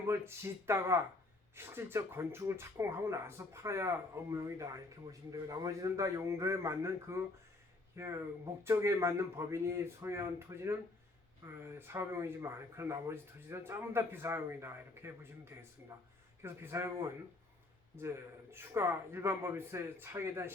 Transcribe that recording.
뭘 짓다가 실질적 건축을 착공하고 나서 팔아야 업무용이다, 이렇게 보시면 되고, 나머지는 다 용도에 맞는 그 목적에 맞는 법인이 소유한 토지는 사업용이지만 그런 나머지 토지는 전부 다 비사용이다, 이렇게 보시면 되겠습니다. 그래서 비사용은 이제 추가 일반 법인세 차익에 대한